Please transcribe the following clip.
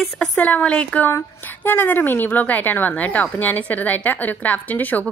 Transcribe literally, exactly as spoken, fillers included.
അസ്സലാമു അലൈക്കും. ഞാനിന്നൊരു മിനി വ്ലോഗായിട്ടാണ് വന്നത് കേട്ടോ. അപ്പോൾ ഞാൻ ചെറുതായിട്ട് ഒരു ക്രാഫ്റ്റിന്റെ ഷോപ്പ്.